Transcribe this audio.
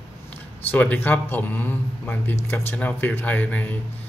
สวัสดีครับผมมันพินกับ Channel ฟิลไทยใน